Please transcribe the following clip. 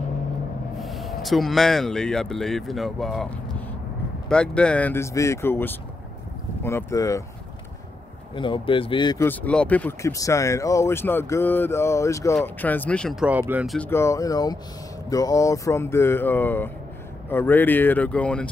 Too manly, I believe, you know. But back then, this vehicle was one of the, you know, best vehicles. A lot of people keep saying, oh, it's not good. Oh, it's got transmission problems. It's got, you know, the oil from the radiator going into